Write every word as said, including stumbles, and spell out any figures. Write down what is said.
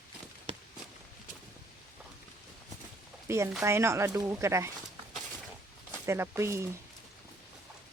เปลี่ยนไปเนาะฤดูก็ได้ แต่ละปี